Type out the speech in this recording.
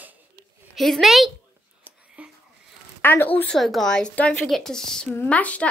Here's me. And also, guys, don't forget to smash that